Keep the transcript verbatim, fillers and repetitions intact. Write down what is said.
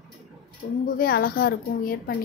ரொம்பவே அழகாக இருக்கும் வியர் பண்ணி.